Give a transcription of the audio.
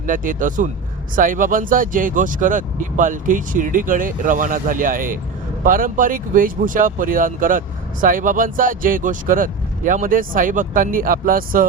करण्यात येत असून साईबाबांचा जयघोष करत ही पालखी शिर्डीकडे रवाना झाली आहे. पारंपरिक वेशभूषा परिधान करत साईबाबांचा जयघोष करत यामध्ये साई भक्तांनी आपला.